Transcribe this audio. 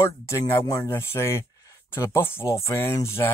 Thing I wanted to say to the Buffalo fans.